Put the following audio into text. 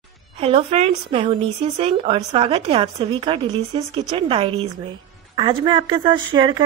Hello friends, मैं हूं नीसी सिंह और स्वागत है आप सभी का delicious kitchen diaries में। आज मैं आपके साथ शेयर